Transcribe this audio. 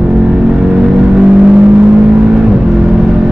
(no speech)